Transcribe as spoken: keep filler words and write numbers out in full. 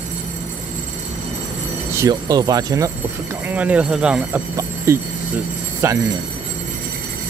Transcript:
九二八千呢，我是刚刚列车长的二百一十三年。